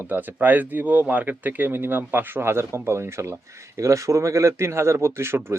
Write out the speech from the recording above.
মধ্যে আছে। প্রাইস দিব মার্কেট থেকে মিনিমাম 500-1000 কম পাবেন ইনশাল্লাহ। এগুলো শোরুমে গেলে 3000-3200 ড্রেস।